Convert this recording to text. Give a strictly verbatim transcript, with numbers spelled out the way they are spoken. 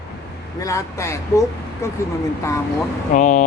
เวลาแตกปุ๊บก็คือมันเป็นตามด อ๋อ